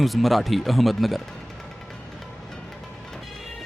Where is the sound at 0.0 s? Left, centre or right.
Centre.